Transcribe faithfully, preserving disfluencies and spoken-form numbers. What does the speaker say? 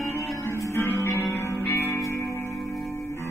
(no speech)